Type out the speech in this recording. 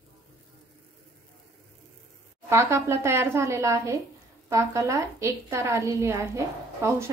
पाक आपला तयार झालेला आहे. पाकाला एक तार आलेली आहे, पाहू.